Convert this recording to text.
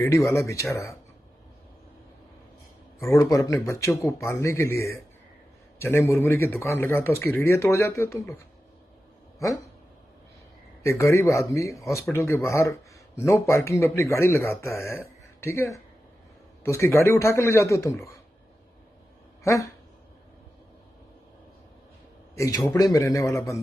Ready वाला बेचारा road पर अपने बच्चों को पालने के लिए चने मुरमुरे की दुकान लगाता, उसकी रेडिया तोड़ जाते हो तुम लोग। हाँ, एक गरीब आदमी हॉस्पिटल के बाहर नो पार्किंग में अपनी गाड़ी लगाता है, ठीक है, तो उसकी गाड़ी उठा कर ले जाते हो तुम लोग। हाँ, एक झोपड़े में रहने वाला बंदा।